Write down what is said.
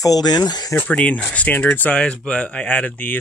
Fold in, they're pretty standard size, but I added these.